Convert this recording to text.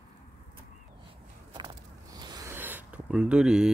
돌들이.